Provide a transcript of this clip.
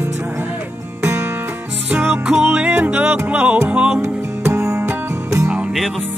Circle in the glow. I'll never.